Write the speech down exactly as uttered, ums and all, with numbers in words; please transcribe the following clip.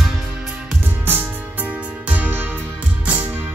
(no speech)